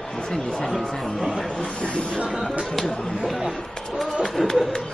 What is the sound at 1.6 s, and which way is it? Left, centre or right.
Speech, left.